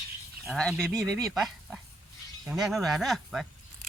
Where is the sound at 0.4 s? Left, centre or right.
Centre.